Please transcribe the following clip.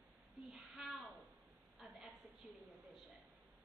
The how of executing your vision.